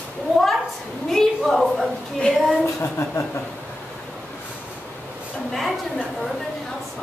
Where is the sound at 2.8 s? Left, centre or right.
Left.